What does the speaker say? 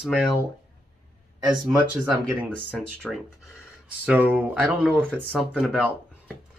Smell as much as I'm getting the scent strength. So I don't know if it's something about